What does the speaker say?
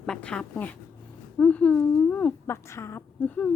ปลาคาร์ฟไง อือหือปลาคาร์ฟ